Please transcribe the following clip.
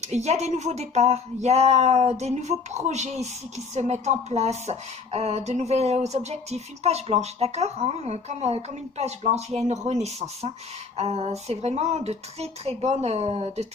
Il y a des nouveaux départs, il y a des nouveaux projets ici qui se mettent en place, de nouveaux objectifs, une page blanche, d'accord, hein, comme une page blanche, il y a une renaissance. Hein. C'est vraiment de très très bonnes.